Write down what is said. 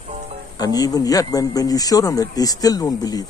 And even yet, when you show them it, they still don't believe.